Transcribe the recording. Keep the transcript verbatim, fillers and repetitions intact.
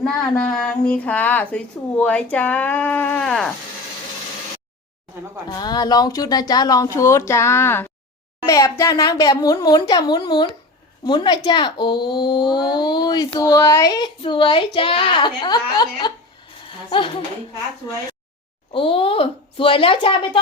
หน้านางนี่ค่ะ สวยๆจ้า ถ่ายมาก่อน อ่าลองชุดนะจ้าลองชุดจ้า แบบจ้านางแบบหมุนหมุนจ้าหมุนหมุนหมุนหน่อยจ้าโอ้ยสวย สวยจ้า ขาขาสวย ขาสวย โอ้สวยแล้วจ้าไม่ต้อง